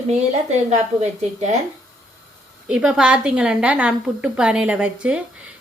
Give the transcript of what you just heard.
மேலே தேங்காய்ப்பு வச்சுட்டேன். இப்போ பார்த்தீங்களா, நான் புட்டு பானையில் வச்சு